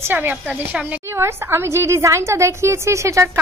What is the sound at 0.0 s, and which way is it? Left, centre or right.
A woman's voice, right.